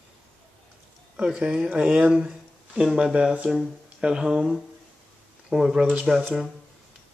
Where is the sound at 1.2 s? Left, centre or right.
Right.